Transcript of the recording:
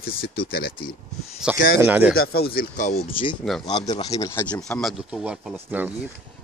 في 36. صح. كان يقودها فوزي القاوقجي. نعم. وعبد الرحيم الحاج محمد وثوار فلسطينيين. نعم.